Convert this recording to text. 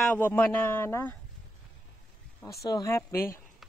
Banana. I'm so happy.